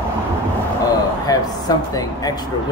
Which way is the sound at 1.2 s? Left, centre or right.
Centre.